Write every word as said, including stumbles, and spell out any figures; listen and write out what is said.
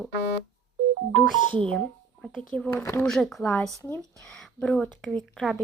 Духи. Отакі от дуже класні. Беру такий крабик.